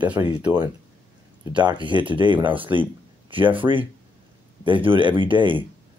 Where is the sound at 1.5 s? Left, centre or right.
Centre.